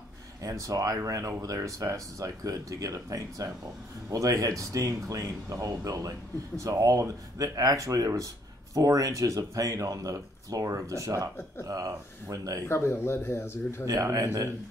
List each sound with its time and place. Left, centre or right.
0.4 s speech: right
12.6 s speech: left
13.8 s speech: right